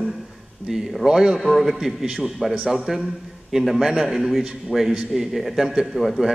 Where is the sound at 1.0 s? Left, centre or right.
Centre.